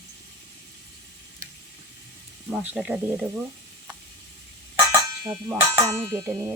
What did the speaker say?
মশলাটা দিয়ে দেবো। সব মশলা আমি বেটে নিয়ে।